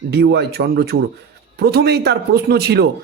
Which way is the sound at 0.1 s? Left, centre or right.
Right.